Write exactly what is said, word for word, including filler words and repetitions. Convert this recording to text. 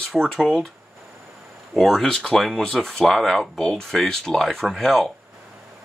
Foretold, or his claim was a flat-out, bold-faced lie from hell.